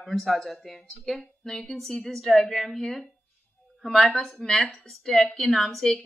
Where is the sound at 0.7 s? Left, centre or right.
Centre.